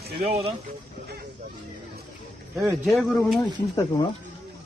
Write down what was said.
Geliyor. Evet, C grubunun ikinci takımı.